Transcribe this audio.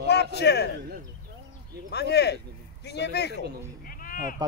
Łapcie! Maniek, ty nie wychodź!